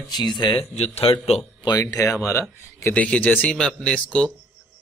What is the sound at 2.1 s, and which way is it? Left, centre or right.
Speech, left.